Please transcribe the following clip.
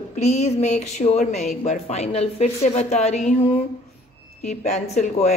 Please make sure, मैं एक बार final फिर से बता रही हूँ कि पेंसिल को।